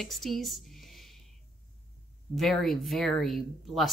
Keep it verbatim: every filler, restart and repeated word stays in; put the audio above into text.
sixties. Very, very